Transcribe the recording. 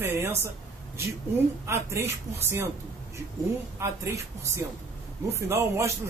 Diferença de 1 a 3%. De 1 a 3%. No final eu mostro.